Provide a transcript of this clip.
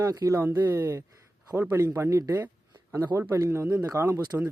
கீழே வந்து whole boiling பண்ணிவிட்டு அந்த ஹோல் பைலிங்கில் வந்து இந்த காலம் போஸ்ட்டை வந்து.